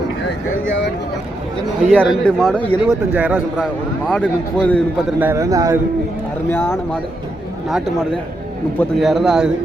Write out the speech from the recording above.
ஐயா ரெண்டு மாடும் 75,000 ரூபா சொல்கிறாங்க. ஒரு மாடு 30 32,000 தான் ஆகுது. அருமையான மாடு, நாட்டு மாடு தான். 35,000 தான் ஆகுது.